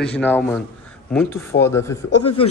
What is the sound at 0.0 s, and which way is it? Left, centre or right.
A man's voice, centre.